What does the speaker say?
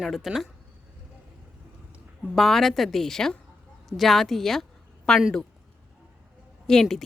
అడుగుతున్నా. భారతదేశ జాతీయ పండు ఏంటిది?